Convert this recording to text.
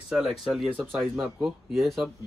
XL, XL ये सब size में आपको ये सब।